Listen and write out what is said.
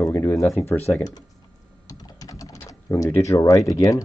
We're going to do nothing for a second. We're going to do digitalWrite again.